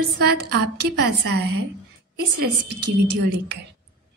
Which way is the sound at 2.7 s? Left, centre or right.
Right.